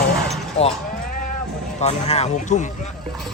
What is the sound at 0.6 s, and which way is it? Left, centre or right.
Sheep, left.